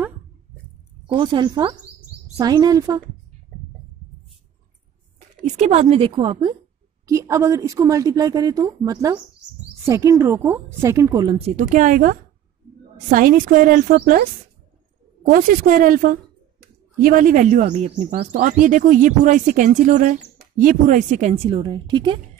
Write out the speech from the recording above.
Cos alpha sine alpha. इसके बाद में देखो आप कि अब अगर इसको मल्टीप्लाई करें तो मतलब सेकंड रो को सेकंड कॉलम से, तो क्या आएगा sine square alpha plus cos square alpha, ये वाली वैल्यू आ गई अपने पास। तो आप ये देखो ये पूरा इससे कैंसिल हो रहा है, ये पूरा इससे कैंसिल हो रहा है, ठीक है।